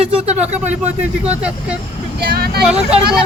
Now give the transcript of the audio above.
చూస్తే డొక్క పడిపోతే ఇంటికి వచ్చేస్తారు. పొలం కాడికి.